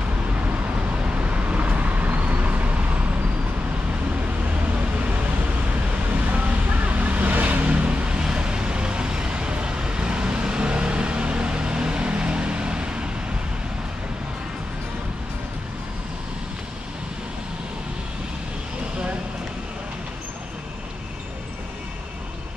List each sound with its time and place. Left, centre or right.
0.5 s vehicle: right
4.6 s vehicle: right